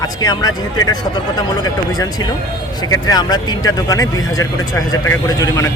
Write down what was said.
আজকে আমরা যেহেতু এটা সতর্কতামূলক একটা অভিযান ছিল, সেক্ষেত্রে আমরা তিনটা দোকানে 2000 করে 6000 টাকা করে জরিমানা।